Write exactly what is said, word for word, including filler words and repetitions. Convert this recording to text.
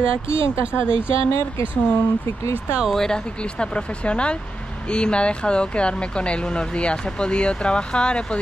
Aquí en casa de Janner, que es un ciclista o era ciclista profesional, y me ha dejado quedarme con él unos días. He podido trabajar, he podido